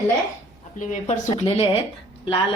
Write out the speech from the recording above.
आपले वेफर सुकलेले आहेत, लाल.